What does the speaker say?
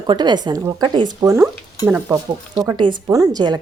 ఒకటి వేసాను. 1 tea spoon మినపప్పు, 1 టీ స్పూను జీలకర్ర.